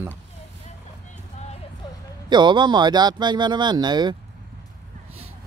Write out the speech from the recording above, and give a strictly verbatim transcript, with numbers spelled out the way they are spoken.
Jó van, majd átmegy, mert menne ő.